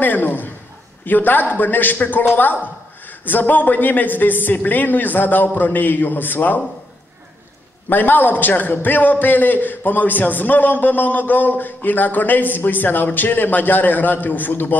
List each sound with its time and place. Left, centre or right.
0.0 s a man's voice: left
7.9 s a man's voice: left